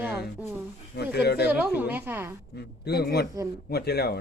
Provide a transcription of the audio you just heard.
แล้วซื้อขึ้นซื้อลงไหมค่ะ คืองวด ซื้อขึ้น งวดที่แล้ว